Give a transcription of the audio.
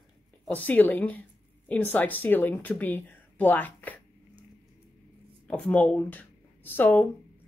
or ceiling, inside ceiling to be black of mold. So.